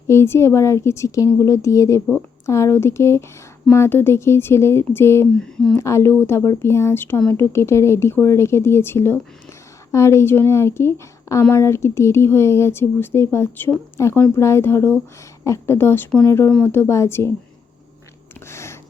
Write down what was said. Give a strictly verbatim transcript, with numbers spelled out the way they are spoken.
এই যে এবার আর কি চিকেনগুলো দিয়ে দেব। আর ওদিকে মা তো দেখেইছিলে যে আলু, তারপর পেঁয়াজ, টমেটো কেটে রেডি করে রেখে দিয়েছিল। আর এই জন্যে আর কি আমার আর কি দেরি হয়ে গেছে, বুঝতেই পারছো। এখন প্রায় ধরো একটা দশ পনেরোর মতো বাজে।